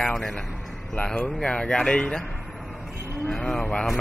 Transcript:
Này là hướng ra đi đó. Và hôm